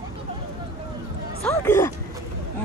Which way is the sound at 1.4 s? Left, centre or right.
Centre.